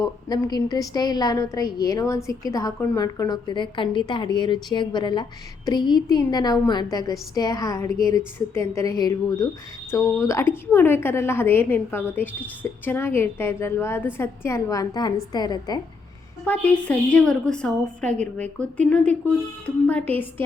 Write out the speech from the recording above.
ನಮ್ಗೆ ಇಂಟ್ರೆಸ್ಟೇ ಇಲ್ಲ ಅನ್ನೋ ಥರ ಏನೋ ಒಂದು ಸಿಕ್ಕಿದ್ದು ಹಾಕ್ಕೊಂಡು ಮಾಡ್ಕೊಂಡು ಹೋಗ್ತಿದ್ರೆ ಖಂಡಿತ ಅಡುಗೆ ರುಚಿಯಾಗಿ ಬರಲ್ಲ. ಪ್ರೀತಿಯಿಂದ ನಾವು ಮಾಡಿದಾಗಷ್ಟೇ ಆ ಅಡುಗೆ ರುಚಿಸುತ್ತೆ ಅಂತಲೇ ಹೇಳ್ಬೋದು. ಸೊ ಅಡುಗೆ ಮಾಡಬೇಕಾದ್ರೆಲ್ಲ ಅದೇ ನೆನಪಾಗುತ್ತೆ, ಎಷ್ಟು ಚೆನ್ನಾಗಿ ಹೇಳ್ತಾ ಇದ್ರಲ್ವ, ಅದು ಸತ್ಯ ಅಲ್ವಾ ಅಂತ ಅನಿಸ್ತಾ ಇರುತ್ತೆ. ಚಪಾತಿ ಸಂಜೆವರೆಗೂ ಸಾಫ್ಟಾಗಿರಬೇಕು, ತಿನ್ನೋದಕ್ಕೂ ತುಂಬ ಟೇಸ್ಟಿ.